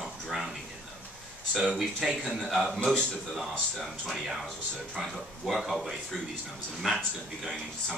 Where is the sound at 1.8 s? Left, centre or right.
Centre.